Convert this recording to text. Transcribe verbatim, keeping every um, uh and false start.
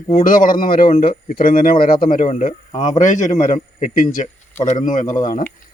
കൂടുതൽ വളർന്ന മരമുണ്ട്, ഇത്രയും തന്നെ വളരാത്ത മരമുണ്ട്. ആവറേജ് ഒരു മരം എട്ടിഞ്ച് വളരുന്നു എന്നുള്ളതാണ്.